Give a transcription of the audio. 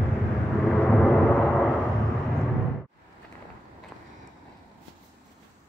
(no speech)